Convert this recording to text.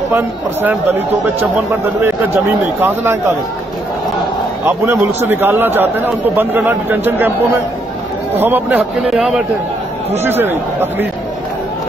53% दलितों पे, 54% दलितों पे एक जमीन नहीं, कहां से लाएं कागज? आप उन्हें मुल्क से निकालना चाहते हैं ना, उनको बंद करना डिटेंशन कैंपों में। तो हम अपने हक के लिए यहाँ बैठे, खुशी से नहीं, तकलीफ।